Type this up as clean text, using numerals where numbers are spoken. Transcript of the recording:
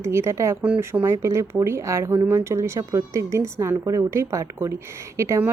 গীতাটা এখন সময় পেলে পড়ি, আর হনুমান চল্লিশা প্রত্যেক দিন স্নান করে উঠেই পাঠ করি। এটা আমার।